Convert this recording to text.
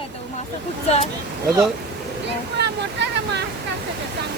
मासा कुठचा? अगं. पुरा मोठा.